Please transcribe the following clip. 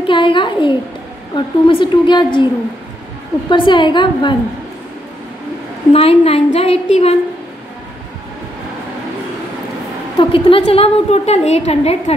क्या आएगा 8 और 2 में से 2 गया 0, ऊपर से आएगा 1, 9 9 जा 81। तो कितना चला वो टोटल 830।